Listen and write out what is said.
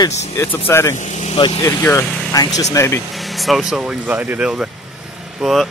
It's upsetting, like if you're anxious, maybe social anxiety a little bit. But